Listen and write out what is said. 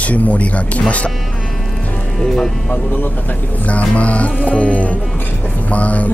中盛りが来ました。マグロのたたき。ナマコ、マ。